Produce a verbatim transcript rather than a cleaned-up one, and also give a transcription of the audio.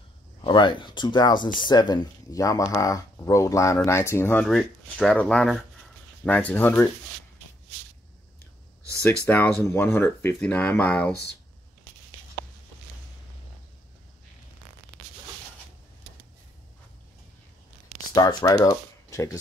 All right, two thousand seven Yamaha Roadliner nineteen hundred, Stratoliner nineteen hundred, six thousand one hundred fifty-nine miles. Starts right up. Check this.